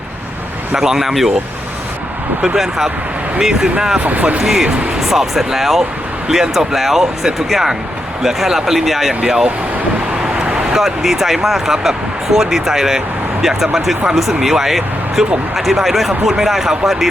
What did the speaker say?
นักร้องนำอยู่ เพื่อนๆครับ นี่คือหน้าของคนที่สอบเสร็จแล้ว เรียนจบแล้วเสร็จทุกอย่าง เหลือแค่รับปริญญาอย่างเดียว ก็ดีใจมากครับแบบโคตรดีใจเลย อยากจะบันทึกความรู้สึกนี้ไว้ คือผมอธิบายด้วยคำพูดไม่ได้ครับว่าดี